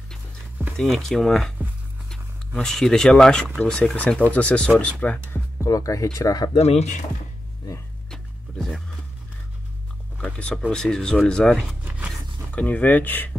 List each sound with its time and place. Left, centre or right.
0.7 s speech: centre; by 5.2 s left
5.7 s speech: left
8.1 s music: centre
10.1 s a sound: left
10.7 s speech: centre
12.5 s speech: left